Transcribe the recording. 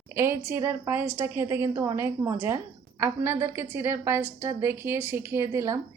এই চিড়ের পায়েসটা খেতে কিন্তু অনেক মজার। আপনাদেরকে চিড়ের পায়েসটা দেখিয়ে শিখিয়ে দিলাম।